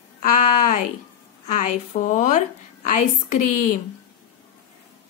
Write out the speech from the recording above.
I for ice cream.